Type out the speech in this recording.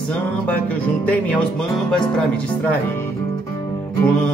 Samba que eu juntei-me aos bambas pra me distrair.